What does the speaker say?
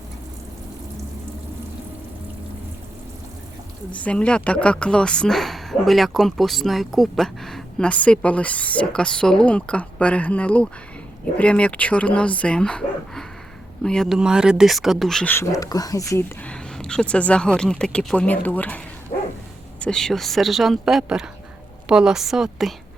Тут земля така класна, біля компостної купи насипалась всяка соломка, перегнило і прям як чорнозем. Ну, я думаю, редиска дуже швидко зійде. Що це за гарні такі помідори? Це що, сержант Пепер? Полосатий.